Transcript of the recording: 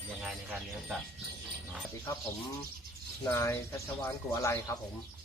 ยังไงในการเลี้ยงสัตว์ สวัสดีครับผม นายชัชวาลกัวอะไรครับผม